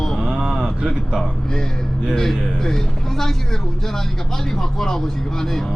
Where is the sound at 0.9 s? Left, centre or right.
Centre.